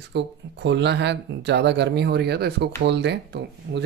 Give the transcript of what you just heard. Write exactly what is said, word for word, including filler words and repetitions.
इसको खोलना है, ज़्यादा गर्मी हो रही है तो इसको खोल दें। तो मुझे।